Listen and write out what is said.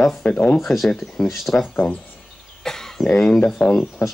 Werd omgezet in een strafkamp. En een daarvan was.